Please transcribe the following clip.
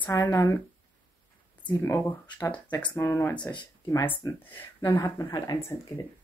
Zahlen dann 7 Euro statt 6,99, die meisten. Und dann hat man halt 1 Cent Gewinn.